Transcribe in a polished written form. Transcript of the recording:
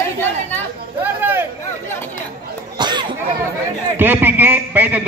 KPK.